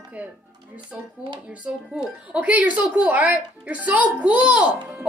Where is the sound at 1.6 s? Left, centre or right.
Centre.